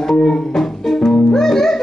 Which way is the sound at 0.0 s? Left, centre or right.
Centre.